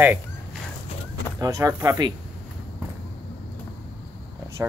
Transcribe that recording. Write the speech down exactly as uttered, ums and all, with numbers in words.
Hey. Don't shark puppy. Don't shark.